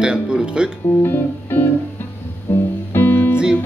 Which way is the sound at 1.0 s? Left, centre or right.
Left.